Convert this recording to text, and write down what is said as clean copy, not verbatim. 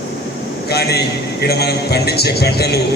కానీ ఇక్కడ మనం పండించే పంటలు.